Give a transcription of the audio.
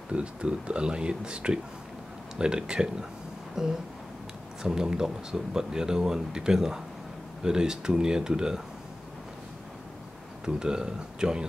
To align it straight, like the cat. Sometimes dog also, but the other one depends on whether it's too near to the joint.